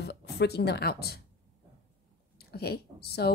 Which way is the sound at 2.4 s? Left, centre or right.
Left.